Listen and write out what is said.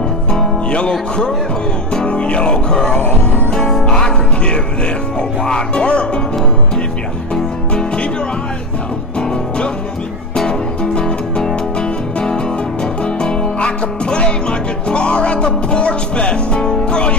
Yellow curl, yellow curl, I could give this a wide whirl if you keep your eyes up just for me. I could play my guitar at the Porch Fest. Girl,